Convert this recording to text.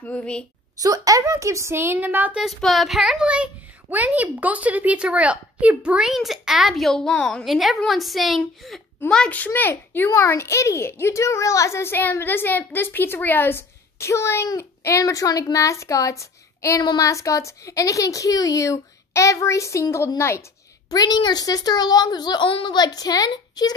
Movie. So everyone keeps saying about this, but apparently when he goes to the pizzeria, he brings Abby along, and everyone's saying, Mike Schmidt, you are an idiot. You do realize this pizzeria is killing animatronic mascots, animal mascots, and it can kill you every single night. Bringing your sister along, who's only like 10, she's